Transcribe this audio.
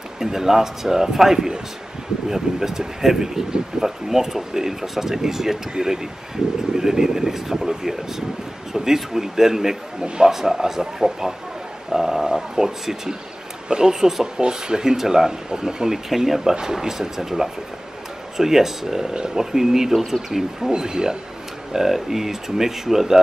In the last 5 years, we have invested heavily. In fact, most of the infrastructure is yet to be ready in the next couple of years. So this will then make Mombasa as a proper port city, but also supports the hinterland of not only Kenya, but East and Central Africa. So yes, what we need also to improve here is to make sure that